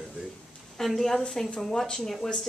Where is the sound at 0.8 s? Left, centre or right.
Centre.